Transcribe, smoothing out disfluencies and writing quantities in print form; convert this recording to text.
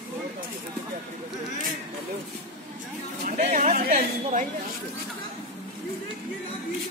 अरे यहाँ से पहन लूंगा भाई मैं।